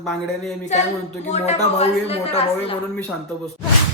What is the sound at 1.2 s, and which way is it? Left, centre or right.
A man's voice, left.